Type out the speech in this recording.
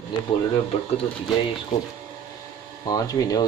ये बोल रहे बरकत होती है इसको 5 महीने हो।